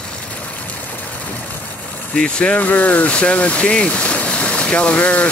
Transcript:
December 17th, Calaveras.